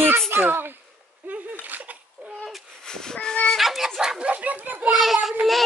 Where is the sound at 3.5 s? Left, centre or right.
Centre.